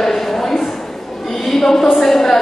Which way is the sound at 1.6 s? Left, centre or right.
Centre.